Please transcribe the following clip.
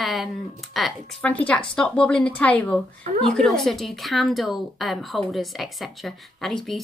Frankie Jack, stop wobbling the table. You could also do candle holders, etc. That is beautiful.